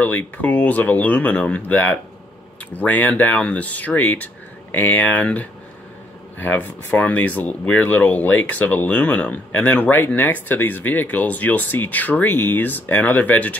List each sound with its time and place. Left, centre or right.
0.0 s speech: left